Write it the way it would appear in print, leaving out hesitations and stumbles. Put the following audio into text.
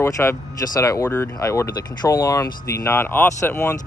Which I've just said I ordered. I ordered the control arms, the non-offset ones.